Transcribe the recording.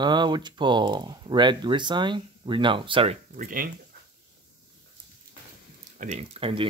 What you pull? Red resign? No, sorry, regain. I didn't.